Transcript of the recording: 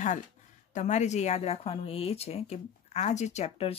હાલ તમારે જે યાદ રાખવાનું એ છે કે આ જે ચેપ્ટર.